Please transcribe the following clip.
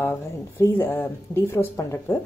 Defrost பண்ணுறதுக்கு.